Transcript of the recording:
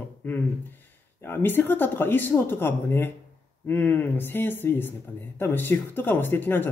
うん。いや、見せ方とか衣装とかもね、うん、センスいいですね、やっぱね。多分私服とかも素敵なんじゃ